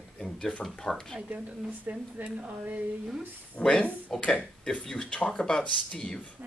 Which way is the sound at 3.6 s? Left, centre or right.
Centre.